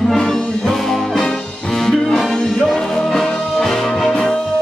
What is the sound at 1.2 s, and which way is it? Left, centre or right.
Music, centre.